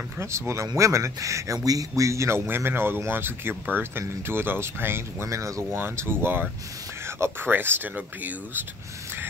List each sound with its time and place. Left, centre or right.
0.2 s speech: right
5.2 s speech: right
5.7 s speech: right